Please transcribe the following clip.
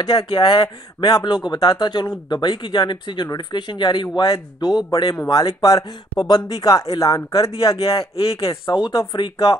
वजह क्या है मैं आप लोगों को बताता चलूं। दुबई की जानिब से जो नोटिफिकेशन जारी हुआ है, दो बड़े ममालिक पर पाबंदी का ऐलान कर दिया गया है। एक है साउथ अफ्रीका।